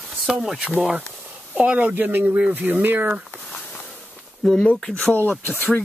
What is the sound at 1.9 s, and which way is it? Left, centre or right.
Speech, right.